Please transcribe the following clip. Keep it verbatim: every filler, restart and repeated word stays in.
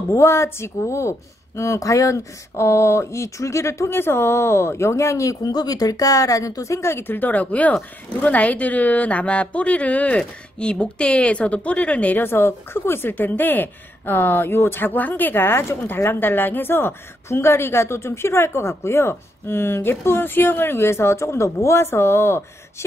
모아지고 음, 과연 어, 이 줄기를 통해서 영양이 공급이 될까라는 또 생각이 들더라고요. 이런 아이들은 아마 뿌리를 이 목대에서도 뿌리를 내려서 크고 있을 텐데 어, 요 자구 한 개가 조금 달랑달랑해서 분갈이가 또 좀 필요할 것 같고요. 음, 예쁜 수형을 위해서 조금 더 모아서.